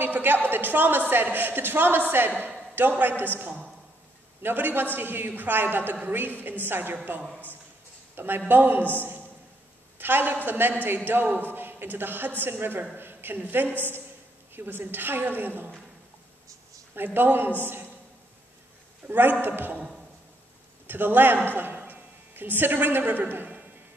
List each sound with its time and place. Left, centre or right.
0.0 s a woman's voice: right
8.5 s a woman's voice: right
16.9 s a woman's voice: right
19.0 s a woman's voice: right
20.8 s a man's voice: right
21.5 s a sound: right